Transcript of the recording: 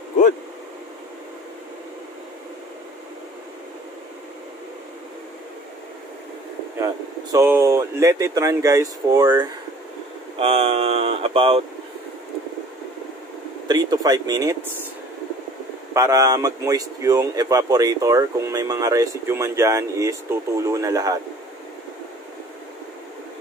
Good. Yeah. So, let it run guys for about 3 to 5 minutes para mag-moist yung evaporator. Kung may mga residue man dyan is tutulo na lahat.